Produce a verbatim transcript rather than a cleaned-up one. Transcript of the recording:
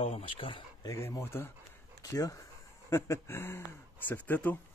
Машкар, ега е моята Kia. Сефтето.